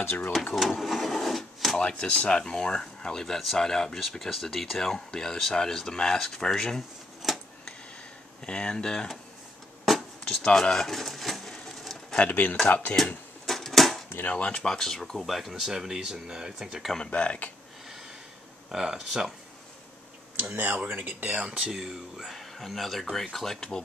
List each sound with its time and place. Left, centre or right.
0.0 s speech: left
0.6 s vehicle: centre
1.8 s speech: left
7.3 s a sound: centre
8.5 s speech: centre
10.2 s a sound: centre
12.3 s speech: left
13.5 s typewriter: centre
14.3 s speech: centre
17.1 s speech: left
18.7 s speech: centre
20.5 s speech: right
21.4 s speech: centre